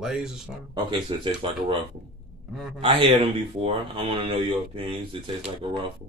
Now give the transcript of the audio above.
Lay's or something. Okay, so it tastes like a Ruffle. Mm-hmm. I had them before. I want to know your opinions. It tastes like a Ruffle.